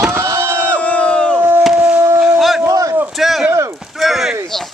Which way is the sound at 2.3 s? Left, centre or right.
Centre.